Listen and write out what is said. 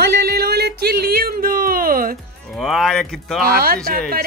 Olha, olha, olha que lindo! Olha que top, gente!